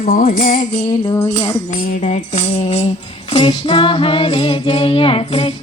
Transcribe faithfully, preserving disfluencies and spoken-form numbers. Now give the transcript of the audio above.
ഉലകിലുയർന്നിടട്ടെ. Krishna Hare Jaya Krishna.